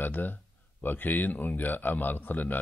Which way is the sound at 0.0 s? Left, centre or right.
Left.